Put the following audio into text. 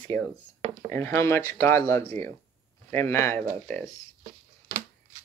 Skills and how much God loves you. They're mad about this.